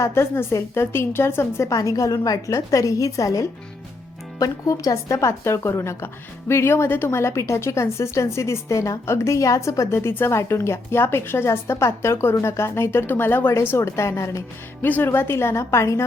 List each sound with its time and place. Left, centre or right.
0.0 s speech: left
1.7 s a woman's voice: left
14.8 s speech: left